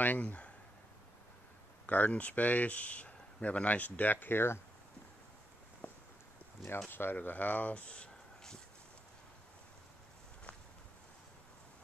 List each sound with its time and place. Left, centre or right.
0.0 s speech: left
1.9 s speech: left
5.8 s a sound: left
6.9 s speech: left
7.2 s speech: left